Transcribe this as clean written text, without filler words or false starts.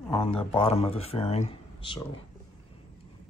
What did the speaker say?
On the bottom of the fairing. So.